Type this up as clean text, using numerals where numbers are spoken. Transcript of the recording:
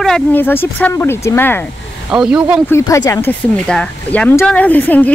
할인해서 13불이지만 요건 구입하지 않겠습니다. 얌전하게 생긴.